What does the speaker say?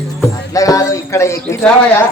అట్లా కాదు, ఇక్కడ ఎక్కి.